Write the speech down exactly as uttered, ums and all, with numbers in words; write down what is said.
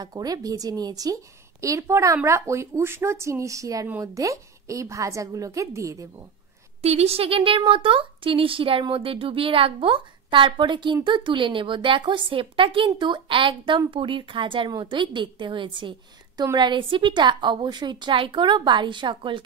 করে ভেজে নিয়েছি। এরপর আমরা ওই উষ্ণ চিনি শিরার মধ্যে এই ভাজাগুলোকে দিয়ে দেব। তিরিশ সেকেন্ডের মতো চিনি শিরার মধ্যে ডুবিয়ে রাখবো, তারপরে কিন্তু তুলে নেব। দেখো শেপটা কিন্তু একদম পুরীর খাজার মতোই দেখতে হয়েছে। তোমরা রেসিপিটা অবশ্যই ট্রাই করো, বাড়ির সকলকে।